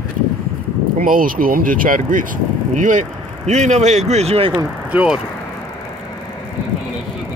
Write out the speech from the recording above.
I'm old school. I'm just trying to grits. You ain't never had grits. You ain't from Georgia.